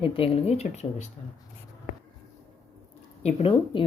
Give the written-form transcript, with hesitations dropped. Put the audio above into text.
తీగలకి చుట్టు చూపిస్తాను. ఇప్పుడు ఈ